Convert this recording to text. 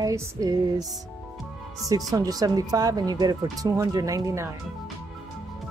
Price is $675 and you get it for $299.